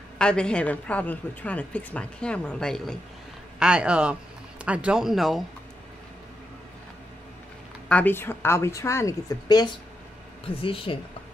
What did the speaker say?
I've been having problems with trying to fix my camera lately. I don't know. I'll be trying to get the best position.